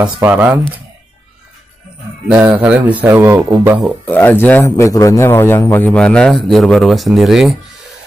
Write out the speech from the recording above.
Transparan. Nah, kalian bisa ubah aja backgroundnya mau yang bagaimana, dirubah-rubah sendiri.